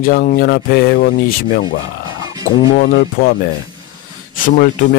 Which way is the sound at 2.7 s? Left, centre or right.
Left.